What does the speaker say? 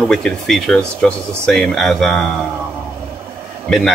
Wicked features just as the same as Midnight.